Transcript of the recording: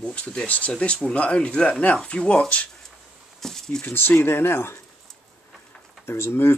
Warps the disc. So this will not only do that now, if you watch, you can see there now, there is a movement.